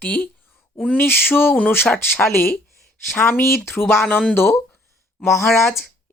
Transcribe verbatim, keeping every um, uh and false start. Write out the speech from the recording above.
উনিশশো উনষাট সালে স্বামী ধ্রুবানন্দ মহারাজ।